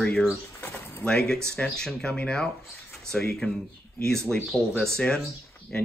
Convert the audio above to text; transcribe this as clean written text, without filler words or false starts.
Your leg extension coming out, so you can easily pull this in and